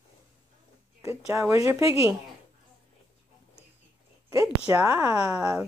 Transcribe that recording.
Good job. Where's your piggy? Good job.